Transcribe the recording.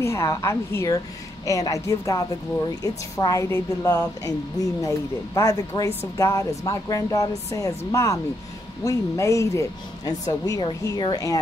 Anyhow, I'm here and I give God the glory. It's Friday, beloved, and we made it. By the grace of God, as my granddaughter says, Mommy, we made it. And so we are here, and